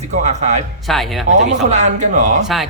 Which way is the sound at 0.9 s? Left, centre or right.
Centre.